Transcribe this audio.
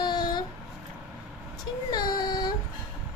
ಚಿನ್ನ.